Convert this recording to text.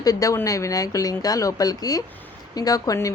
పెద్దగా ఉన్నాయి వినాయకులు. ఇంకా లోపలికి ఇంకా కొన్ని.